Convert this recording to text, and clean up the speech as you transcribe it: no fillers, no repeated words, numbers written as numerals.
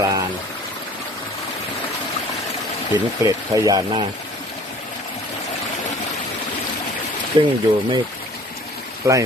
ลาน หินเกล็ดพญานาค ซึ่งอยู่ไม่ ใกล้